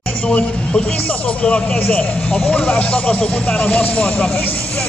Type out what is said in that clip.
Indult, hogy visszaszokjon a keze a murvás szakaszok után az aszfaltra. Chris.